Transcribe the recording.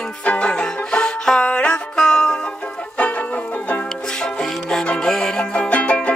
For a heart of gold, and I'm getting old.